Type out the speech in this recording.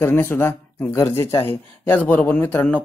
करणे सुद्धा गरजेचे आहे. याचबरोबर मित्रांनो.